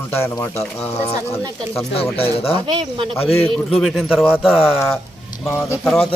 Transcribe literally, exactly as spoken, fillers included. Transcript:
ఉంటాయన్నమాట. ఆ, అవి సన్నగా ఉంటాయి కదా, అవి గుడ్లు పెట్టిన తర్వాత మా తర్వాత.